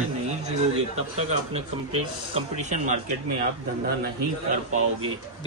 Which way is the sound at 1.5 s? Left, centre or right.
Right.